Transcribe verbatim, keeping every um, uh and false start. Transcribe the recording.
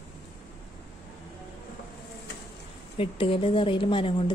വെട്ടുകല്ല് തറയിൽ മരം കൊണ്ട്.